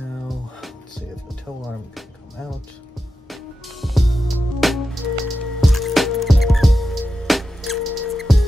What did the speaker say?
Now, let's see if the toe arm can come out.